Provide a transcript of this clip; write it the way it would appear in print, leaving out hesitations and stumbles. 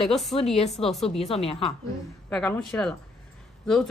那个撕你也撕到手臂上面哈，不要给它弄起来了。肉。